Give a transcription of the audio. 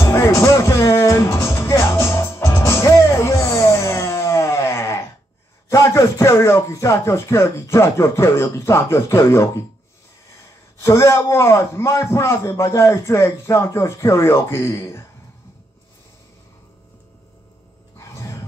Hey, working! Yeah! Yeah, yeah! Santos Karaoke, Santos Karaoke, Santos Karaoke, Santos Karaoke. So that was Money for Nothing by Dire Straits, Santos Karaoke.